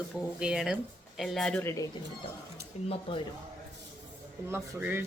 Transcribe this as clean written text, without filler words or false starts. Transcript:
പോവുകയാണ്. എല്ലാവരും റെഡി ആയിട്ടുണ്ട് കേട്ടോ. ഇമ്മപ്പ വരും. ഇമ്മ ഫുൾ.